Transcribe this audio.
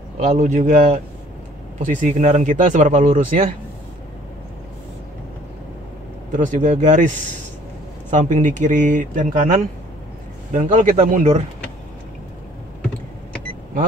Lalu juga posisi kendaraan kita seberapa lurusnya. Terus juga garis samping di kiri dan kanan. Dan kalau kita mundur,